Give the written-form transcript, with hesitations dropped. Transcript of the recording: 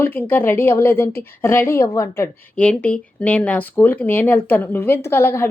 స్కూల్కి ఇంకా ready అవ్వలేదేంటి, ready అవ్వు అంటాడు. ఏంటి నేను నా స్కూల్కి నేను వెళ్తాను, నువ్వెందుకు అలాగ?